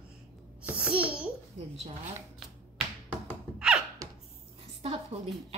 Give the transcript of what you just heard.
C. Good job. Stop holding.